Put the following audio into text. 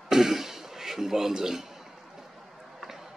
Schon Wahnsinn.